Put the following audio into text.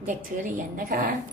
เด็กถือเหรียญนะคะ